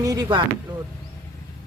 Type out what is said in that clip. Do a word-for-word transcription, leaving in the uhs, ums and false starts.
นี้ดีกว่าโหลด